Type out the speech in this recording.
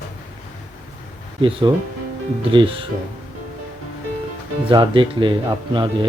কিছু দৃশ্য যা দেখলে আপনাদের।